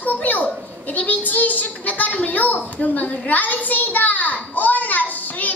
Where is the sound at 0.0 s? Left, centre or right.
Left.